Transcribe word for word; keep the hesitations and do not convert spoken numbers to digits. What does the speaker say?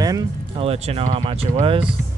In. I'll let you know how much it was.